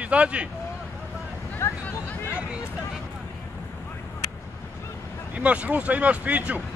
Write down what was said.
Izađi! Imaš Rusa, imaš Fiću.